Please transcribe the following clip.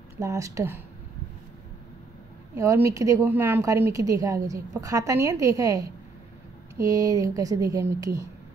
Last. और Mickey देखो, मैं आम खा रही, मिक्की देखा आगे से, पर खाता नहीं है, देखा है। ये देखो कैसे देखा है मिक्की।